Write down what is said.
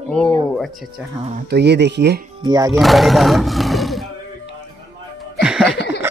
ओ अच्छा अच्छा, हाँ तो ये देखिए, ये आ गए हैं बड़े दादा।